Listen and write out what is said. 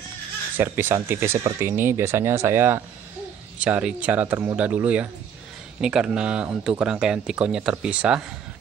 Servisan TV seperti ini biasanya saya cari cara termudah dulu ya. Ini karena untuk rangkaian tikonnya terpisah.